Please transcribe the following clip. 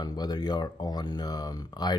Whether you're on